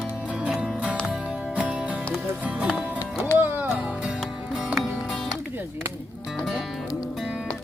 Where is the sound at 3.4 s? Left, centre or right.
Right.